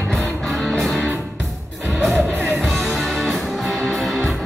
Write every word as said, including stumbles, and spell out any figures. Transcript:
(no speech)